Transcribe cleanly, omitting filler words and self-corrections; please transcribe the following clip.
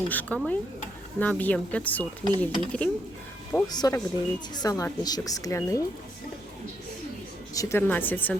Вушками на об'єм 500 мл по 49. Салатничок скляний 14 см.